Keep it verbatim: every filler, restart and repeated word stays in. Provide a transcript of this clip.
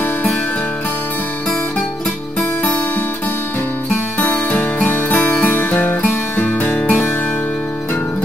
(no speech)